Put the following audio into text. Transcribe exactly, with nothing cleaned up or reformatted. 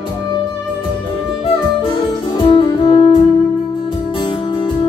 (no speech)